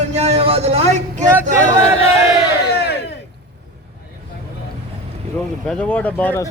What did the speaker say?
న్యాయవాదుల ఐక్యత. ఈరోజు బెజవాడ బార్.